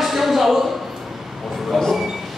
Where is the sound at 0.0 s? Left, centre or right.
Centre.